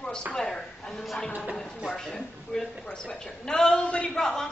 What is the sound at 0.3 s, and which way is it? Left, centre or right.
A woman's voice, centre.